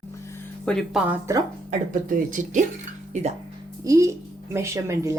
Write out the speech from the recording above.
ഒരു പാത്രം അടുപ്പത്ത് വെച്ചിട്ട് ഇതാ ഈ മെഷർമെൻറ്റിൽ.